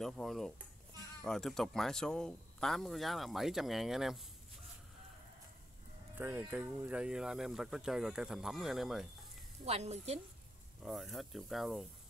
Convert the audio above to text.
Nửa phôi luôn. Rồi tiếp tục mã số 8 có giá là 700 ngàn nha anh em. Cây này cây là anh em ta có chơi rồi, cây thành phẩm nha anh em ơi. Hoành 19. Rồi hết chiều cao luôn.